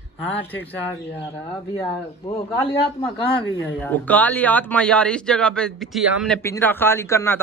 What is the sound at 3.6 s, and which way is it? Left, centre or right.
Speech, centre.